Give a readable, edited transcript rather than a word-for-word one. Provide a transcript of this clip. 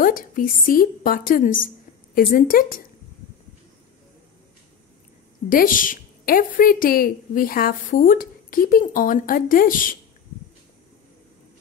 We see buttons, isn't it? Dish. Every day we have food keeping on a dish.